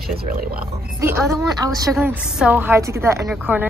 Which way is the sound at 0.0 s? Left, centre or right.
Right.